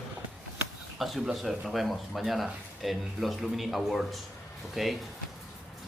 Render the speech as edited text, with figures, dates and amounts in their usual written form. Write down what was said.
Ha sido un placer. Nos vemos mañana en los Lumini Awards, ¿ok?